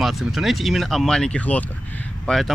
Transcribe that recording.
В интернете именно о маленьких лодках. Поэтому